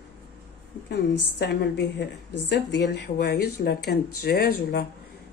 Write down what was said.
كنستعمل به بزاف ديال الحوايج، لا كان دجاج ولا.